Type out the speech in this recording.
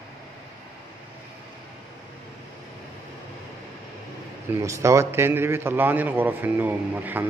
المستوى التاني اللي بيطلعني لغرف النوم والحمام.